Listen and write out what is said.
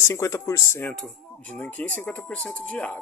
50% de nanquim e 50% de água.